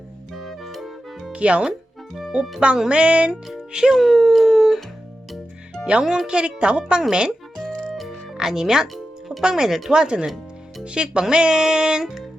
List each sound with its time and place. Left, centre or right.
0.3 s music: centre
1.3 s speech: right
2.9 s speech: right
3.7 s music: centre
3.9 s howl: centre
5.8 s speech: right
7.9 s music: centre
8.4 s speech: centre
9.9 s speech: right
10.2 s music: centre
10.8 s speech: right
12.0 s music: centre